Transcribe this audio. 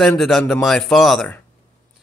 Unto my father.